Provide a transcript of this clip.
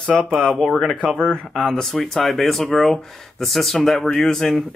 Up what we're going to cover on the Sweet Thai Basil Grow. The system that we're using